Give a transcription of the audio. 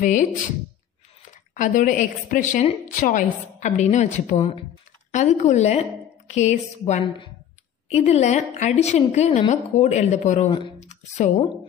ஸ்விட்ச் அதோட expression choice அப்படின்னு வச்சுப்போம். அதுக்குள்ள கேஸ் 1, இதில் அடிஷனுக்கு நம்ம கோட் எழுத போகிறோம். ஸோ